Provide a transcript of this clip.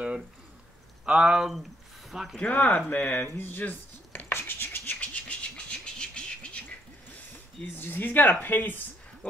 Fucking God, man, he's got a pace.